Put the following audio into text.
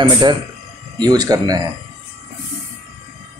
Parameter use करने हैं।